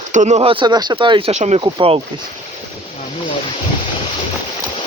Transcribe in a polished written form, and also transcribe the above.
То нога це не вважається, що ми купались. А, ну ладно.